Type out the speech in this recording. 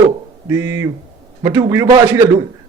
ဒီမတူပီတို့ဘက်ရှိတဲ့လူ